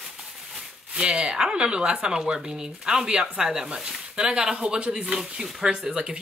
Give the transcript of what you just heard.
Yeah, I don't remember the last time I wore a beanie. I don't be outside that much. Then I got a whole bunch of these little cute purses. Like if